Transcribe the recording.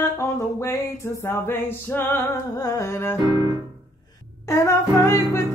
On the way to salvation. And I fight with